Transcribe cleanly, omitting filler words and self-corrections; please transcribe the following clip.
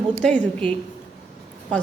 ముత్తైదుకి.